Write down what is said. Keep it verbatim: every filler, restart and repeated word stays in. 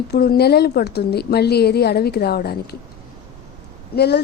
ఇప్పుడు నెలలు పడుతుంది మళ్ళీ ఏది అడవికి రావడానికి. నెలలు.